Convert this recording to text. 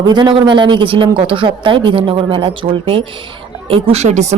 বিধাননগর মেলা আমি গেছিলাম গত সপ্তাহে। বিধাননগর মেলা চলবে 21শে ডিসেম্বর।